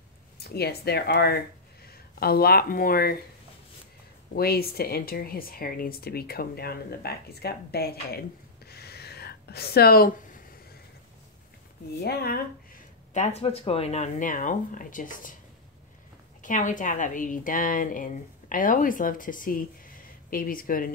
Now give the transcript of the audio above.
Yes, there are a lot more ways to enter. His hair needs to be combed down in the back. He's got bedhead. So, yeah, that's what's going on now. I can't wait to have that baby done, and I always love to see babies go to